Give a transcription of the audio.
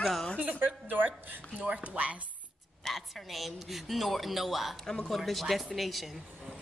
Go. Northwest. That's her name. Noah. I'm gonna call the bitch Destination.